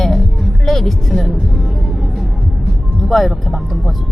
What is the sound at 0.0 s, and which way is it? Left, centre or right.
Music, centre.